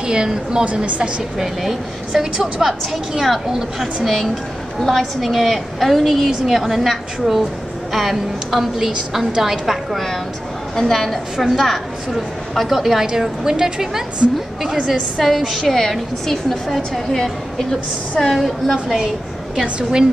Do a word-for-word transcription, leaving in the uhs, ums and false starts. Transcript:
Modern aesthetic, really. So we talked about taking out all the patterning, lightening it, only using it on a natural, um, unbleached, undyed background. And then from that, sort of, I got the idea of window treatments Mm-hmm. because they're so sheer, and you can see from the photo here, it looks so lovely against a window.